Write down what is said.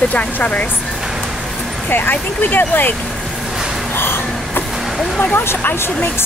The giant strawberries. Okay, I think we get like, oh my gosh, I should make